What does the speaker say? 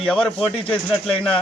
ఎవరు పోటీ చేసినట్లయినా.